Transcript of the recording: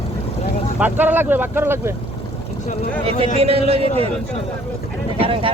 বাক করা লাগবে, বাক করা লাগবে।